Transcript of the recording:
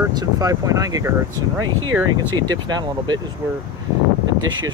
And 5.9 gigahertz. And right here, you can see it dips down a little bit, is where the dish is.